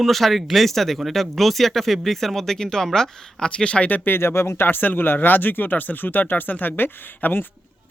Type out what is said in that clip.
শাড়ির গ্লেজটা দেখুন, এটা গ্লোসি একটা ফেব্রিক্সের মধ্যে কিন্তু আমরা আজকে শাড়িটা পেয়ে যাবো। এবং টার্সেলগুলো রাজকীয় টার্সেল, সুতার টার্সেল থাকবে এবং